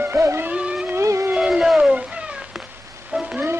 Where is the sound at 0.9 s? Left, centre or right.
Right.